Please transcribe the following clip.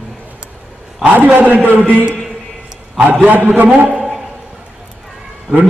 ఆది వ్యాధులు అంటే ఏమిటి? ఆధ్యాత్మికము.